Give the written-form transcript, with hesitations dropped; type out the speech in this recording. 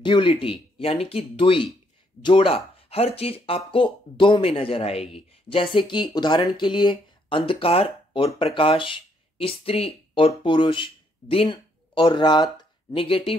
Duality यानी कि दुई, जोड़ा, हर चीज आपको दो में नजर आएगी। जैसे कि उदाहरण के लिए अंधकार और प्रकाश, स्त्री और पुरुष, दिन और रात, नेगेटिव।